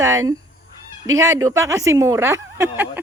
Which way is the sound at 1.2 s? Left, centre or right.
Centre.